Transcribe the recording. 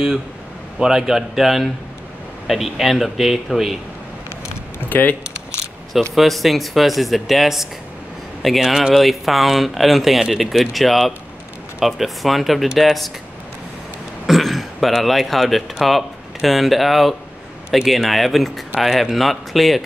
What I got done at the end of day 3. Okay, so first things first is the desk. Again, I don't really found, I don't think I did a good job of the front of the desk, but I like how the top turned out. Again, I have not clear